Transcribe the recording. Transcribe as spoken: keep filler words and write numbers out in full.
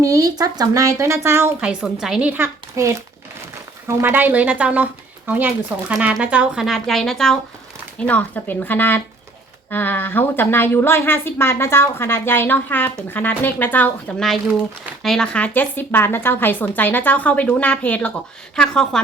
มีจัดจำหน่ายตวยนะเจ้า ใผสนใจ๋นี่ทักเพจเฮามาได้เลยนะเจ้าเนาะ เฮาเยียะอยู่สองขนาดนะเจ้า ขนาดใหญ่นะเจ้า นี่เนาะ จะเป๋นขนาด อ่า เฮาจำหน่ายอยู่ ร้อยห้าสิบ บาทนะเจ้า ขนาดใหญ่เนาะ ถ้าเป๋นขนาดเล็กนะเจ้า จำหน่ายอยู่ในราคา เจ็ดสิบ บาทนะเจ้า ใผสนใจ๋นะเจ้า เข้าไปดูหน้าเพจแล้วก็ทักข้อความ